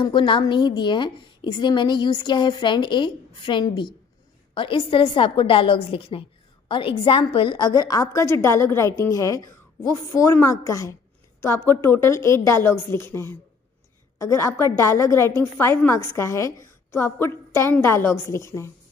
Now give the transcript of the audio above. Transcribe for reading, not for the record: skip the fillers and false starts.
हमको नाम नहीं दिए हैं, इसलिए मैंने यूज़ किया है friend A, friend B. और इस तरह से आपको डायलॉग्स लिखना है। और एग्जाम्पल, अगर आपका जो डायलॉग राइटिंग है वो 4 मार्क का है तो आपको टोटल 8 डायलॉग्स लिखने हैं। अगर आपका dialogue writing 5 marks का है तो आपको 10 डायलॉग्स लिखना है।